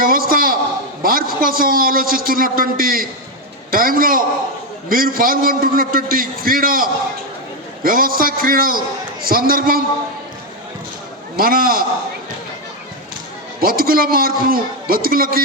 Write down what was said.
వ్యవస్థ మార్పు కోసం ఆలోచిస్తున్నటువంటి టైంలో మీరు పాల్గొంటున్నటువంటి క్రీడా వ్యవస్థ, క్రీడా సందర్భం మన బతుకుల మార్పు, బతుకులకి.